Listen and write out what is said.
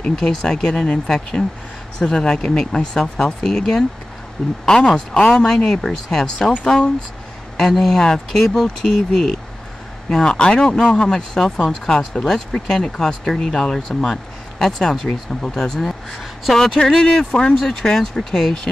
In case I get an infection so that I can make myself healthy again. Almost all my neighbors have cell phones and they have cable TV. Now, I don't know how much cell phones cost, but let's pretend it costs $30 a month. That sounds reasonable, doesn't it? So alternative forms of transportation.